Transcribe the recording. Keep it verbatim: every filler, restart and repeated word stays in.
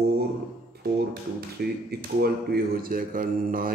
Four four two three equal to ये हो जाएगा नाइन।